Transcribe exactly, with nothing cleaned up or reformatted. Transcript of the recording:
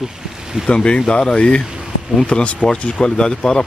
E também dar aí um transporte de qualidade para